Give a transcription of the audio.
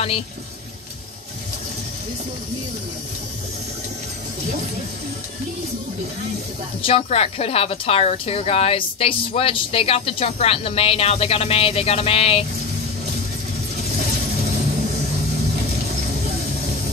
Funny. Junkrat could have a tire too, guys. They switched. They got the Junkrat in the May now. They got a May. They got a May.